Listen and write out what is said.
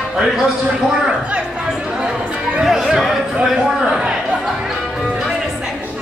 Are you close to your corner? Yeah, to the corner. Wait a second.